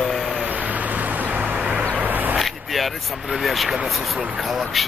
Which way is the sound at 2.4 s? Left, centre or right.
Centre.